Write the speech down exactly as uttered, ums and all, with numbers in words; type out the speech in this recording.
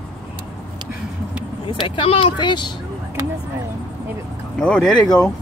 You say, come on, fish. Come this way. Maybe. Oh, there they go.